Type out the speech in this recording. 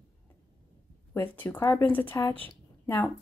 with two carbons attached. Now,